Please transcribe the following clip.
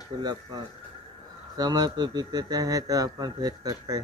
कुल अपन समय पे बीतते हैं तो अपन भेंट करते हैं।